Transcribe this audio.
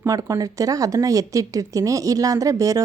ಮಾಡ್ಕೊಂಡಿರ್ತೀರ, ಅದನ್ನು ಎತ್ತಿಟ್ಟಿರ್ತೀನಿ. ಇಲ್ಲಾಂದರೆ ಬೇರೆ.